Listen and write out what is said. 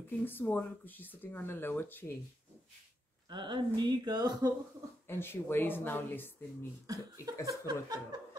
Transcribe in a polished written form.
Looking smaller because she's sitting on a lower chair. Nee, girl. And she weighs now less than me. So ek is groter.